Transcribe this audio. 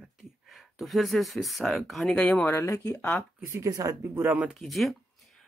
है। तो फिर से इस कहानी का ये मॉरल है कि आप किसी के साथ भी बुरा मत कीजिए।